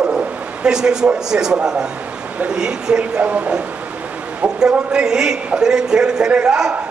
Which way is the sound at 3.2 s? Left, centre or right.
Right.